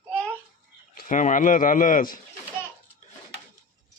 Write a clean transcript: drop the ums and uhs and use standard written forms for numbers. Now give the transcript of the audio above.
थांब, आलंच आलंच.